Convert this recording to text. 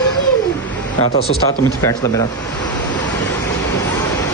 Ela tá assustada, tá muito perto da beirada.